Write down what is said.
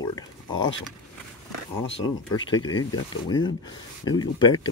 Awesome. Awesome. First ticket in, got the win. Now we go back to